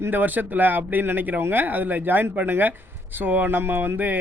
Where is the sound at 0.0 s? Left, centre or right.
Right.